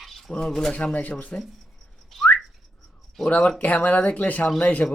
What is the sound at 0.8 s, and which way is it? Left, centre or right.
Speech, left.